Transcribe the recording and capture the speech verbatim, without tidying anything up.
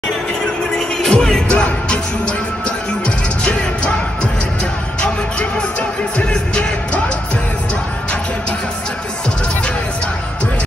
Twenty Glock, bitch, you ain't a thug, you ain't a jet pop. Red dot, I'ma keep on smoking till it's dead pop. Feds rock, I can't be caught slipping, so the feds hot. Red.